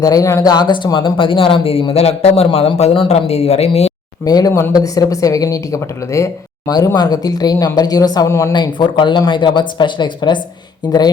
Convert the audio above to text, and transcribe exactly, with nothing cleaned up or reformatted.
இந்த ரயிலானது ஆகஸ்ட் மாதம் பதினாறாம் தேதி முதல் அக்டோபர் மாதம் பதினொன்றாம் தேதி வரை மே மேலும் ஒன்பது சிறப்பு சேவைகள் நீட்டிக்கப்பட்டுள்ளது. மறுமார்க்கத்தில் train number zero seven one nine four Kollam Hyderabad special express. இந்த ரயில்.